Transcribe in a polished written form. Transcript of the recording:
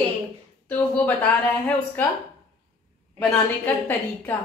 तो वो बता रहा है उसका बनाने का तरीका।